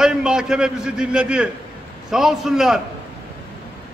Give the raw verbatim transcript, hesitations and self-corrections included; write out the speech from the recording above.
Sayın Mahkeme bizi dinledi. Sağ olsunlar.